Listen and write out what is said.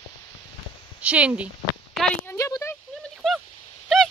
Scendi. Cari, andiamo dai, andiamo di qua. Dai.